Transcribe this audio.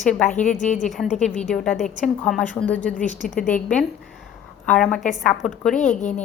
বাহিরে যে যেখান থেকে ভিডিওটা দেখছেন ক্ষমা সৌন্দর্য দৃষ্টিতে দেখবেন আর আমাকে সাপোর্ট করে এগিয়ে নিয়ে।